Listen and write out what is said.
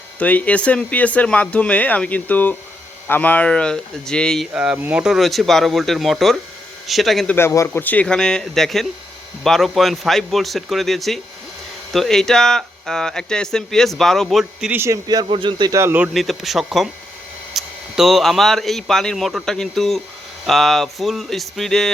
তো এই SMPS এর মাধ্যমে আমি কিন্তু আমার যেই মোটর রয়েছে 12 ভোল্টের মোটর, সেটা কিন্তু ব্যবহার করছি। এখানে দেখেন 12.5 ভোল্ট সেট করে দিয়েছি। তো এইটা একটা SMPS 12 volt 30 ampere পর্যন্ত এটা লোড নিতে সক্ষম। তো আমার এই পানির মোটরটা কিন্তু ফুল স্পিডে।